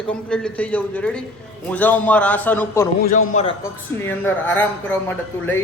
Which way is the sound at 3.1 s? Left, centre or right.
Left.